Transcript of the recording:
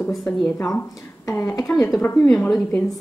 Questa dieta, è cambiato proprio il mio modo di pensare.